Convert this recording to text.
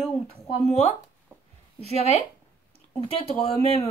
Ou 3 mois, je verrai. Ou peut-être même.